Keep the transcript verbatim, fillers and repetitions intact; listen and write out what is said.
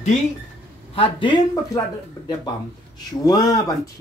Di hadin ba phila debam shua ban.